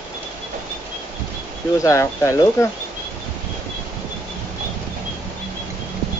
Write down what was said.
Chưa xài hoặc xài lướt á.